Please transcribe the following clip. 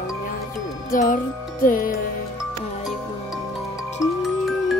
Ayudarte. I wanna kiss.